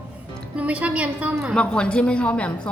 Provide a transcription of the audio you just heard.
หนูไม่ชอบแยมส้มอ่ะ บางคนที่ไม่ชอบแยมส้ม